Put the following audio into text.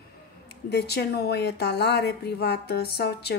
De ce nu o etalare privată sau ceva?